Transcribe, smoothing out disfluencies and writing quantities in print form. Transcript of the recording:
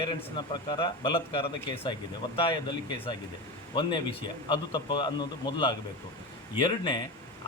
ಪೇರೆಂಟ್ಸ್ನ ಪ್ರಕಾರ ಬಲಾತ್ಕಾರದ ಕೇಸಾಗಿದೆ, ಒತ್ತಾಯದಲ್ಲಿ ಕೇಸಾಗಿದೆ. ಒಂದನೇ ವಿಷಯ ಅದು ತಪ್ಪು ಅನ್ನೋದು ಮೊದಲಾಗಬೇಕು. ಎರಡನೇ.